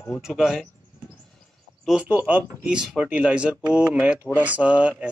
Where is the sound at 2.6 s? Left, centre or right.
Centre.